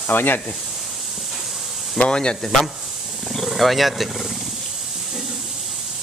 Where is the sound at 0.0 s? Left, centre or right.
Left.